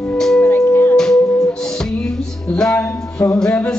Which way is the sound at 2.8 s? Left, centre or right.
Left.